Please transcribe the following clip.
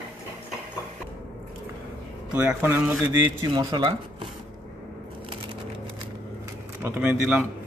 তো এখন এর মধ্যে দিয়ে দিচ্ছি মশলা। প্রথমে দিলাম।